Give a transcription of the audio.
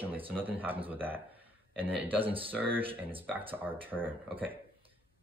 So nothing happens with that. And then it doesn't search, and it's back to our turn. Okay.